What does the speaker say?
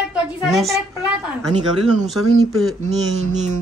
Aquí salen tres plátanos. Ani Gabriela no sabe ni.